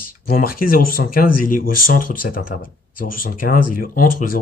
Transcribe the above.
Vous remarquez, 0,75, il est au centre de cet intervalle. 0,75, il est entre